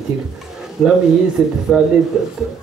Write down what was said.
ཅིག་ལམ་ཡིན་ཟེར་དུས་ཙ་ནས།